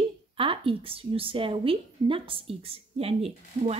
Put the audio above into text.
AX يساوي ناقص X، يعني.